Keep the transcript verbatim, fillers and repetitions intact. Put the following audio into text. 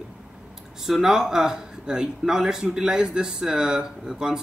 So now, uh, uh, now let's utilize this uh, concept.